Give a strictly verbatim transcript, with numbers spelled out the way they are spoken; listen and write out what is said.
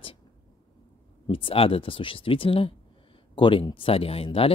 Мицад — это существительное, корень цади айн далет.